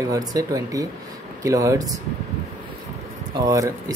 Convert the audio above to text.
Hertz से 20 kilo hertz. और।